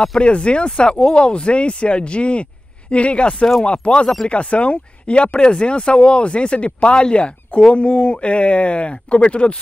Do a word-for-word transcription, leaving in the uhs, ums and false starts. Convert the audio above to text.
A presença ou ausência de irrigação após a aplicação e a presença ou ausência de palha como é, cobertura do